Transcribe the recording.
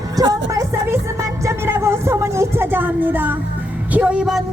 정말 서비스 만점이라고 소문이 자자합니다. 기호 2번.